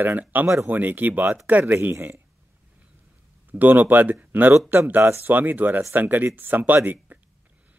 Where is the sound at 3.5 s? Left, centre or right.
Right.